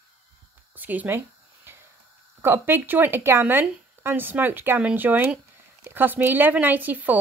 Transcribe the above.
Excuse me. Got a big joint of gammon, unsmoked gammon joint. It cost me 11.84.